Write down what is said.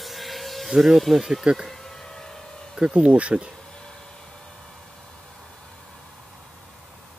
Жрет нафиг как лошадь.